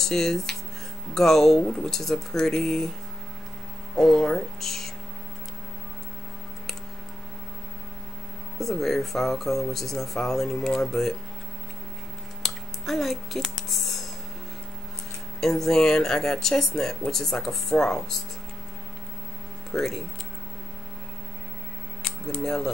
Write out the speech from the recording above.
Is Gold, which is a pretty orange. It's a very fall color, which is not fall anymore, but I like it. And then I got Chestnut, which is like a frost. Pretty. Vanilla.